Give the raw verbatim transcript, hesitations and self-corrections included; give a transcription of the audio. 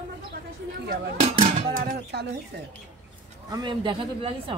কি আবার আবার আরো চালু হয়েছে? আমি দেখাতে লাগিস।